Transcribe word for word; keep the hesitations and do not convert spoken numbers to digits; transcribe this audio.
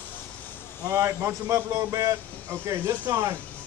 All right, bunch them up a little bit. Okay, this time.